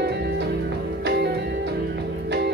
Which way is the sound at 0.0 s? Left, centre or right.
Right.